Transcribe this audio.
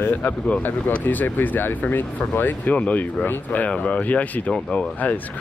Epic Will. Epic Will, can you say please daddy for me? For Blake? He don't know you, bro. Me? Damn, bro. He actually don't know us. That is